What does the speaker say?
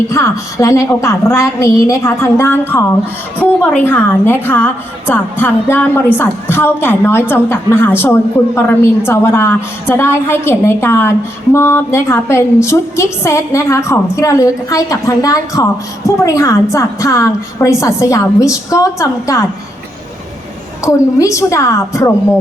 ค่ะ และในโอกาสแรกนี้นะคะทางด้านของผู้บริหารนะคะจากทางด้านบริษัทเถ้าแก่น้อยจำกัดมหาชน คุณปรมินทร์จาวรา จะได้ให้เกียรติในการมอบนะคะเป็นชุด gift set นะคะของที่ระลึกให้กับทางด้านของผู้บริหารจากทางบริษัทสยามวิชโก้จำกัด คุณวิชุดาพรหมโม